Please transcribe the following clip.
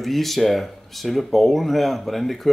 Vise jer selve bowlen her, hvordan det kører.